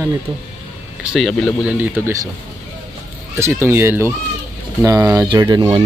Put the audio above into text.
Ito. Kasi available yan dito, guys, oh. Tapos itong yellow na Jordan 1.